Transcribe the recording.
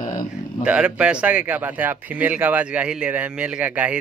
तो अरे पैसा की क्या बात है, आप फीमेल का आवाज़ गा ही ले रहे हैं, मेल का गा ही।